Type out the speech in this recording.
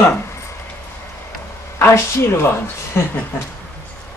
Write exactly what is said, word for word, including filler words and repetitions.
Aşçı.